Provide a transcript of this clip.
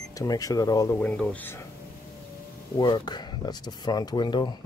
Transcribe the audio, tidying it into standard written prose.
To make sure that all the windows work. That's the front window.